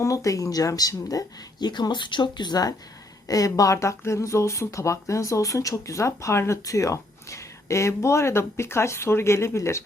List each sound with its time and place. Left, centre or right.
0.0 s speech: left
3.2 s speech: left